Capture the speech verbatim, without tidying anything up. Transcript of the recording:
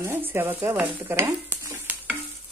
செவக்க வறுத்துக்கிறேன்.